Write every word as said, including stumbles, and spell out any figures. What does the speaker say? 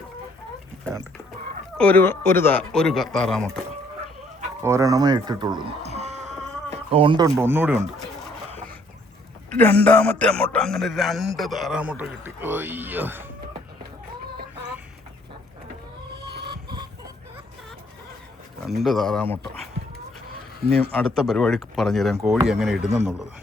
രണ്ട്. ഒരു ഒരു താ ഒരു ക- താറാമുട്ട ഒരെണ്ണമേ ഇട്ടിട്ടുള്ളൂ. ഓ, ഉണ്ട് ഉണ്ട്, ഒന്നുകൂടി ഉണ്ട്. രണ്ടാമത്തെ മുട്ട. അങ്ങനെ രണ്ട് താറാമുട്ട കിട്ടി. അയ്യോ, രണ്ട് താറാമുട്ട. ഇനി അടുത്ത പരിപാടി പറഞ്ഞുതരാം കോഴി എങ്ങനെ ഇടുന്നെന്നുള്ളത്.